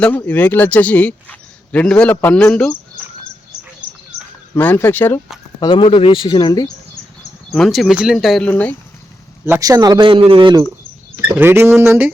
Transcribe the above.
ఈ వెహికల్ వచ్చేసి 2012 manufacture, 13 registration అండి. మంచి మిచెలిన్ టైర్లు ఉన్నాయి. 1,48,000 రీడింగ్ ఉందండి.